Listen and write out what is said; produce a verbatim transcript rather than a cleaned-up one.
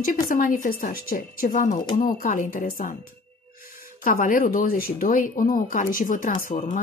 Începe să manifestați ce? Ceva nou, o nouă cale interesant. Cavalerul douăzeci și doi, o nouă cale și vă transformați.